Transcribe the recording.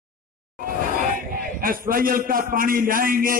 SYL का पानी लाएंगे।